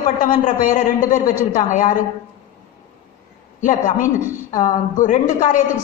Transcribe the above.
பட்டவன்ற பெயரை ரெண்டு பேர் பெற்றுக்கிட்டாங்க. யாரு? இல்ல, ஐ மீன் ரெண்டு காரியத்துக்கு.